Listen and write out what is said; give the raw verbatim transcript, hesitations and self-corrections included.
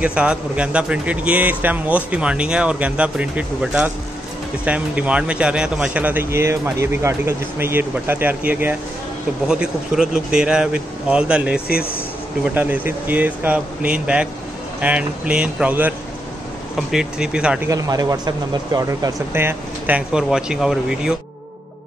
के साथ organza printed. ये इस time most demanding है, ऑर्गेन्जा प्रिंटेड दुपट्टा इस टाइम डिमांड में चल रहे हैं। तो माशाल्लाह से ये हमारी अभी का आर्टिकल जिसमें ये दुपट्टा तैयार किया गया है, तो बहुत ही खूबसूरत लुक दे रहा है with all the laces, dupatta laces. ये इसका plain back and plain trouser, complete three piece article. हमारे व्हाट्सएप नंबर पे ऑर्डर कर सकते हैं। Thanks for watching our video.